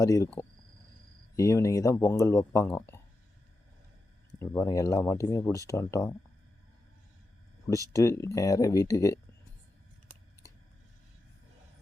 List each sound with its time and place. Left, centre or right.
0.0 s speech: centre
1.4 s speech: centre
4.4 s speech: centre
7.9 s speech: centre